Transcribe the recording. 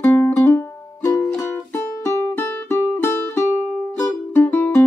(no speech)